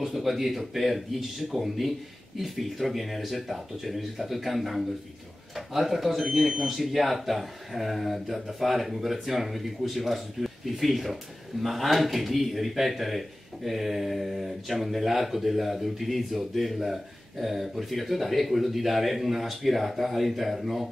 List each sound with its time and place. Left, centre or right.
0.0 s speech: centre